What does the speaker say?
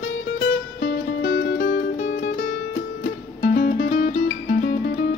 (no speech)